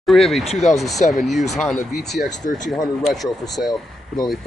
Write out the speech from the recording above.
We have a 2007 used Honda VTX 1300 Retro for sale with only